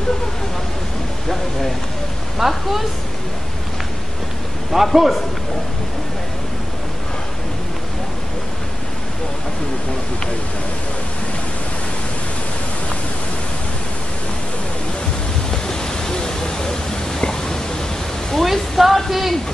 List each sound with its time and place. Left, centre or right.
2.3 s speech: centre
4.9 s speech: centre
15.5 s a sound: centre
18.3 s a woman's voice: centre